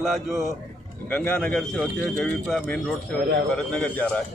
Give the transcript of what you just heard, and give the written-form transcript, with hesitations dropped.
जो गंगानगर से होते हुए देवीपुरा मेन रोड से होते हुए भरतनगर जा रहा है।